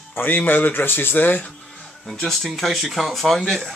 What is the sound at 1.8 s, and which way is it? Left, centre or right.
Speech, centre.